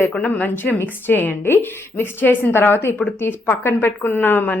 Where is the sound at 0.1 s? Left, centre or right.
Left.